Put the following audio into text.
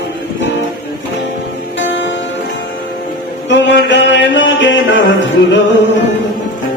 তোমার গায়ে লাগে না ধুলো।